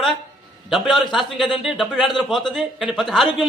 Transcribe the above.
డబ్బు ఎవరికి శాస్త్రం కదండి, డబ్బు వేడదర పోతుంది, కానీ ప్రతి ఆరోగ్యం.